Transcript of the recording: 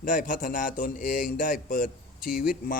ได้พัฒนาตนเองได้เปิดชีวิตใหม่